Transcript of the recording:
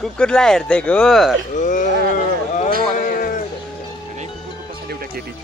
कुकुरलाई हेर्दैको। कुकुरको पछाडि एउटा केटी।